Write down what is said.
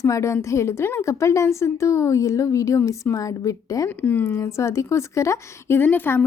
ಮಾಡು ಅಂತ ಹೇಳಿದ್ರು. ನಾನು ಕಪಲ್ ಡ್ಯಾನ್ಸದ್ದು ಎಲ್ಲೋ ವೀಡಿಯೋ ಮಿಸ್ ಮಾಡಿಬಿಟ್ಟೆ. ಸೊ ಅದಕ್ಕೋಸ್ಕರ ಇದನ್ನೇ ಫ್ಯಾಮಿಲಿ.